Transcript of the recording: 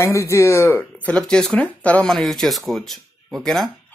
ట్యాంక్ని fill up చేసుకుని తర్వాత మనం యూజ్ చేసుకోవచ్చు. ఓకేనా?